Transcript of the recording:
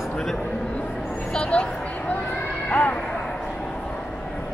Minute. So those Oh.